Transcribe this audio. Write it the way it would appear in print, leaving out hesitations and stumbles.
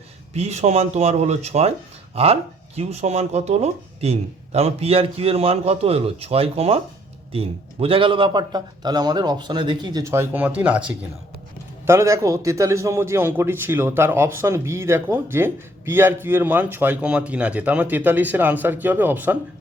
P সমান তোমার হলো 6 আর কিউ সমান কত হলো? 3। তার মানে P R Q এর মান কত হলো? 6, 3। বোঝা গেল ব্যাপারটা? তাহলে আমাদের অপশানে দেখি যে 6, 3 আছে কিনা। তাহলে দেখো, 43 নম্বর যে অঙ্কটি ছিল, তার অপশান বি দেখো যে P R Q এর মান 6, 3 আছে। তার মানে 43-এর আনসার কী হবে? অপশান।